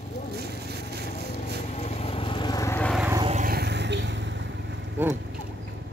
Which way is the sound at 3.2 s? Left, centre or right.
Right.